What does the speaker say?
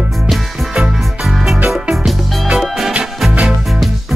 (no speech)